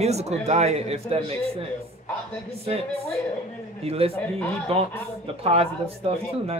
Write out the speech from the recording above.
Musical diet, if that makes sense. He bumps the positive stuff too, not